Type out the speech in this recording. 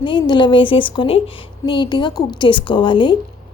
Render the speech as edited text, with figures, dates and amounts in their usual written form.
ఇందులో వేసేసుకొని నీట్గా కుక్ చేసుకోవాలి.